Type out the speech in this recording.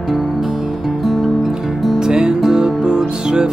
Tender boats.